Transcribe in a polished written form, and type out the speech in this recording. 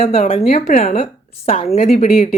തുടങ്ങിയപ്പോഴാണ് സംഗതി പിടികിട്ടിയത്.